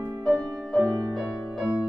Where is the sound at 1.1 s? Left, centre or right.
Centre.